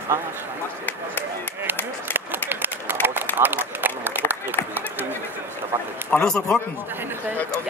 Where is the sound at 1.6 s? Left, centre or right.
Right.